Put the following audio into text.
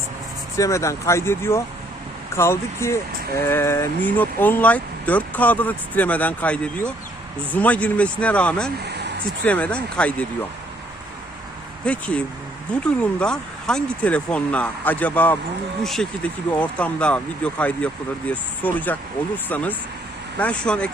Titremeden kaydediyor. Kaldı ki Mi Note 10 Lite 4K'da da titremeden kaydediyor. Zoom'a girmesine rağmen titremeden kaydediyor. Peki bu durumda hangi telefonla acaba bu şekildeki bir ortamda video kaydı yapılır diye soracak olursanız ben şu an